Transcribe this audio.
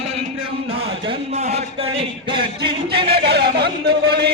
స్వాతంత్ర్యం నా జన్మ హక్కని గర్జించిన గళమందుకొని.